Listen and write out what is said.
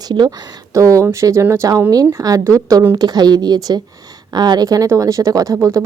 ছিল, তো সেজন্য চাউমিন আর দুধ তরুণকে খাইয়ে দিয়েছে। আর এখানে তোমাদের সাথে কথা বলতে।